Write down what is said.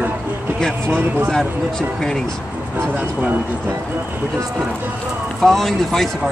To get floatables out of nooks and crannies, and so that's why we did that. We're just, you know, following the advice of our